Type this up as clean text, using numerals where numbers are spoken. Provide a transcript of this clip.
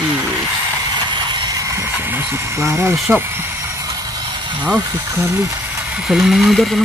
Bersama si Clarel Shop. Wow, sekali saling mengejar teman.